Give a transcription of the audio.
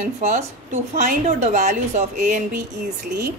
First, to find out the values of a and b easily.